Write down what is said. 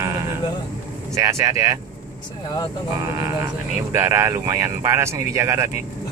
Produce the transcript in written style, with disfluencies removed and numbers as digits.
Sehat-sehat ya? Sehat, alhamdulillah. Wah, ini udara lumayan panas nih di Jakarta nih.